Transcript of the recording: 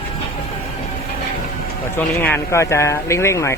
ก็ช่วงนี้งานก็จะเร่งๆหน่อย